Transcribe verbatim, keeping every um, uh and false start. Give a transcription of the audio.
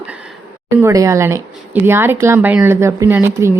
பெருங்கொடையால் அணை. இது யாருக்கெல்லாம் பயனுள்ளது அப்படின்னு நினைக்கிறீங்க?